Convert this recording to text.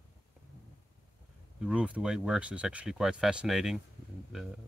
The roof, the way it works, is actually quite fascinating. The